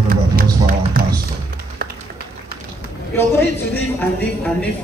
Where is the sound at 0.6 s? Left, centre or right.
Right.